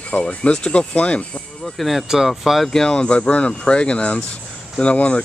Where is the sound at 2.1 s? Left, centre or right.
Centre.